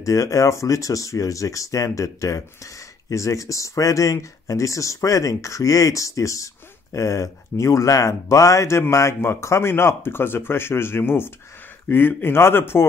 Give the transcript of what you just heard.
The Earth lithosphere is extended there, is spreading, and this spreading creates this new land by the magma coming up because the pressure is removed. In other